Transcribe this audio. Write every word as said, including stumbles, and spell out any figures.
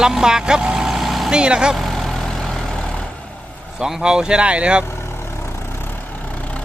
ลำบากครับ นี่แหละครับ สองเพาใช้ได้เลยครับ